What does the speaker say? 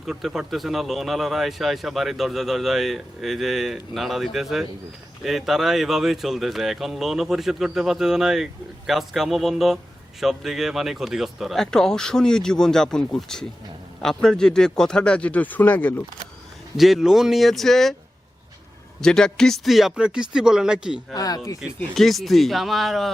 করতে পারতেছে না, লোন আলারা আইসা আইসা বাড়ির দরজা দরজায় এই যে নাড়া দিতেছে, এই তারা এভাবেই চলতেছে। এখন লোনও পরিশোধ করতে পারতেছে না, এই কাজ কামও বন্ধ, সব দিকে মানে ক্ষতিগ্রস্তরা। একটা অসহনীয় জীবন যাপন করছি। আপনার যেটা কথাটা যেটা শোনা গেল যে লোন নিয়েছে, যেটা কিস্তি, আপনার কিস্তি বলে নাকি? হ্যাঁ, কিস্তি। কিস্তি। আমার।